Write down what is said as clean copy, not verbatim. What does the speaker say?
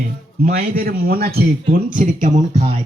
মায়েদের মন আছে কোন ছেলে কেমন খায়।